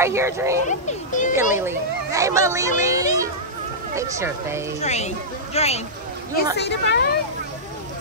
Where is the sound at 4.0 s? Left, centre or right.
Centre.